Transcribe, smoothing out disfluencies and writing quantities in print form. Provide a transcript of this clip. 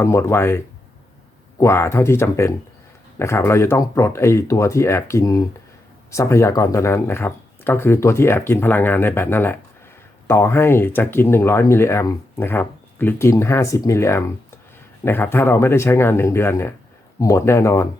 หมดไว กว่าเท่าที่จำเป็น นะครับ เราจะต้องปลดไอ้ตัวที่แอบกิน ทรัพยากรตัวนั้นนะครับ ก็คือตัวที่แอบกินพลังงานในแบตนั่นแหละ ต่อให้จะกิน 100 มิลลิแอมนะครับ หรือกิน 50 มิลลิแอม นะครับ ถ้าเราไม่ได้ใช้งาน 1 เดือนเนี่ย หมดแน่นอน